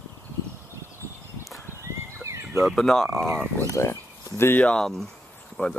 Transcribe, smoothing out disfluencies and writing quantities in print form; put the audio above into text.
The Bernard, one second. The, one second.